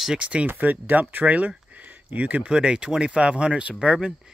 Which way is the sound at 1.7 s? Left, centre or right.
Right.